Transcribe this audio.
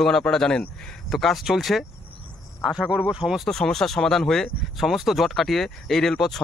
আপনারা জানেন। তো কাজ চলছে, আশা করব সমস্ত সমস্যার সমাধান হয়ে সমস্ত জট কাটিয়ে এই রেলপথ।